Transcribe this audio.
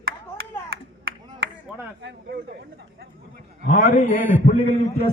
6-7 புள்ளிகளின் வித்தியாசம்.